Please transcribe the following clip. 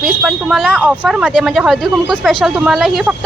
पण तुम्हाला ऑफरमध्ये, म्हणजे हळदी कुंकू स्पेशल तुम्हाला ही फक्त.